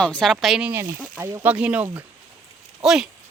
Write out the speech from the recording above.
Oh, sarap kainin yan eh. Ayoko. Pag hinog. Uy!